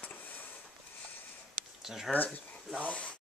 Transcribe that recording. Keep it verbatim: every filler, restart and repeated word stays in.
Does it hurt? No.